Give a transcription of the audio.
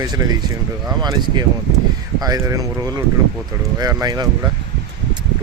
తీసిండు. ఆ మనిషికి ఏముంది, 2-3 రోజులు ఉంటాడు పోతాడు. ఏమన్నా అయినా కూడా.